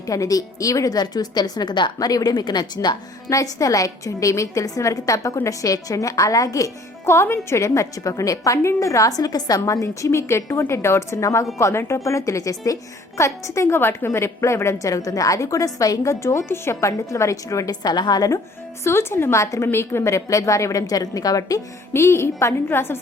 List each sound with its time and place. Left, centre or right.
0.1 s a woman's voice: left
2.0 s a woman's voice: left
3.2 s a woman's voice: left
18.9 s a woman's voice: left
21.9 s a woman's voice: left